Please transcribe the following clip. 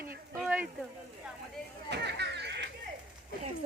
ওই তো।